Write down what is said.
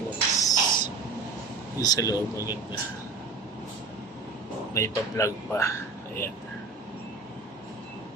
Guys, yung sa loob maganda. May pa-plug pa. Ayan.